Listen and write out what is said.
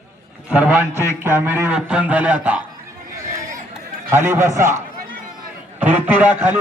सर्वांचे कॅमेरे ओपन झाले. आता खाली बसा, फिरतीरा खाली.